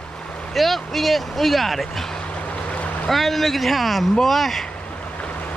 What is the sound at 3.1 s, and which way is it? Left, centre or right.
Speech, centre.